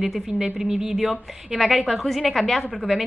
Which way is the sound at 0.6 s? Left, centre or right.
Centre.